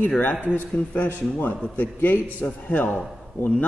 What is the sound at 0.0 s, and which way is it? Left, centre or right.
A man's voice, left.